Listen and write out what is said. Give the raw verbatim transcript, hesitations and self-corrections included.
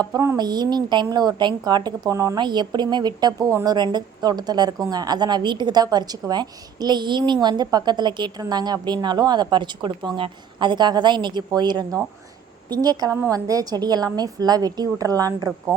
அப்புறம் நம்ம ஈவினிங் டைமில் ஒரு டைம் காட்டுக்கு போனோம்னா எப்படியுமே விட்ட பூ ஒன்று ரெண்டு தோட்டத்தில் இருக்குங்க. அதை நான் வீட்டுக்கு தான் பறிச்சுக்குவேன். இல்லை ஈவினிங் வந்து பக்கத்தில் கேட்டிருந்தாங்க அப்படின்னாலும் அதை பறித்து கொடுப்போங்க. அதுக்காக தான் இன்றைக்கி போயிருந்தோம். திங்கக்கிழமை வந்து செடி எல்லாமே ஃபுல்லாக வெட்டி விட்டுறலான் இருக்கோம்.